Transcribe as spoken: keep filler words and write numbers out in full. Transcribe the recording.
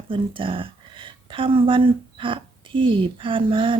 เพิ่นจะ ทำวันพระที่ผ่านมา